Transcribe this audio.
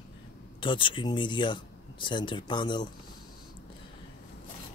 Touchscreen media center panel.